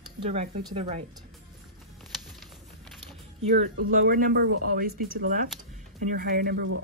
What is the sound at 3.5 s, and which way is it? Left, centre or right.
Speech, right.